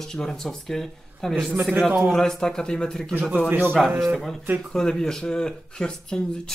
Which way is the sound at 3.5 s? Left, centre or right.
Right.